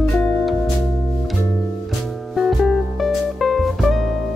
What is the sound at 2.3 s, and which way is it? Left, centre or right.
Music, centre.